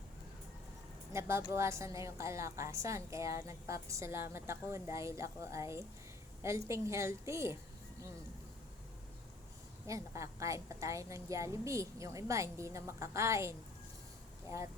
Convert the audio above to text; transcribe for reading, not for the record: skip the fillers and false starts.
Nababawasan na yung kalakasan. Kaya nagpapasalamat ako dahil ako ay healthy healthy. Yan, nakakain pa tayo ng Jollibee. Yung iba, hindi na makakain. Kaya